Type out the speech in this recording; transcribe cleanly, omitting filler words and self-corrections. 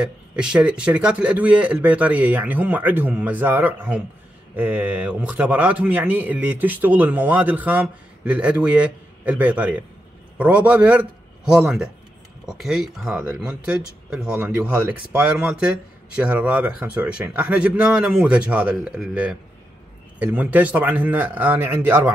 شركات الأدوية البيطريه، يعني هم عندهم مزارعهم ومختبراتهم يعني اللي تشتغل المواد الخام للادوية البيطريه. روبا بيرد هولندا. okay، هذا المنتج الهولندي وهذا ال expire مالته شهر الرابع 25. إحنا جبنا نموذج هذا المنتج. طبعا هنا أنا عندي أربع.